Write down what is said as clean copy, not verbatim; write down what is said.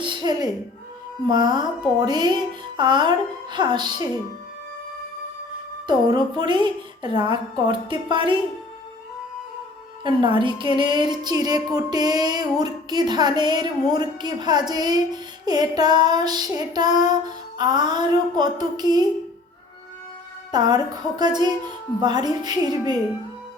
ছেলে, মা পড়ে আর হাসে। তোর ওপরে রাগ করতে পারি? নারিকেলের চিড়ে কুটে, উর্কি ধানের মুরকি ভাজে, এটা সেটা আরও কত কি। তার খোকা যে বাড়ি ফিরবে।